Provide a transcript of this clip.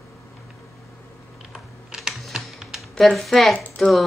Perfetto.